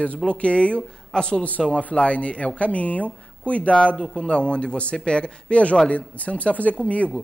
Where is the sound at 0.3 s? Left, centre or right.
Left.